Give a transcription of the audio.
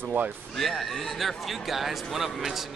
In life. Yeah, and there are a few guys. One of them mentioned.